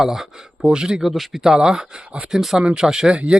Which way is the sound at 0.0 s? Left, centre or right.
Centre.